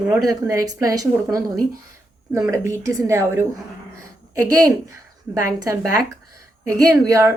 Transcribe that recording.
നിങ്ങളോട് ഇതൊക്കെ നേരെ എക്സ്പ്ലനേഷൻ കൊടുക്കണമെന്ന് തോന്നി. നമ്മുടെ BTSന്റെ ആ ഒരു again Bangtan back again we are.